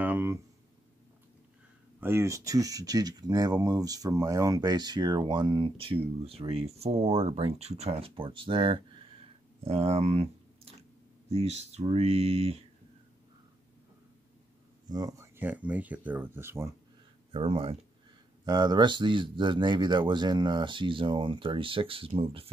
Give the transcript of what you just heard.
I used 2 strategic naval moves from my own base here, 1, 2, 3, 4, to bring 2 transports there. These 3, oh, I can't make it there with this one. Never mind. The rest of these, the Navy that was in Sea Zone 36 has moved to